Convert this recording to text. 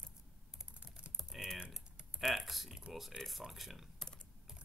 and x equals a function.